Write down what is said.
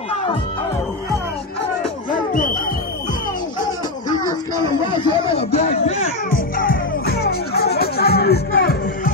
Let's go. He just got a Roger, I got a black back.